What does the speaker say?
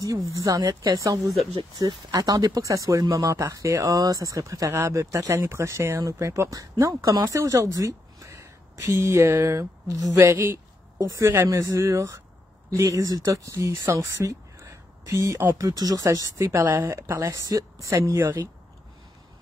Où vous en êtes, quels sont vos objectifs. Attendez pas que ça soit le moment parfait. Ah, ça serait préférable peut-être l'année prochaine ou peu importe. Non, commencez aujourd'hui. Puis vous verrez au fur et à mesure les résultats qui s'ensuivent. Puis on peut toujours s'ajuster par la suite, s'améliorer.